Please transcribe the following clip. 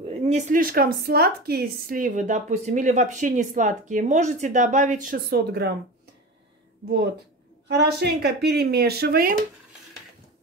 Не слишком сладкие сливы, допустим, или вообще не сладкие, можете добавить 600 грамм. Вот. Хорошенько перемешиваем.